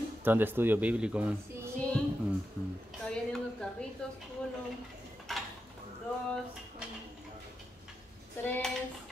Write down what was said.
Son de estudio bíblico, ¿no? Sí. Sí. Acá vienen unos carritos. 1, 2, 3.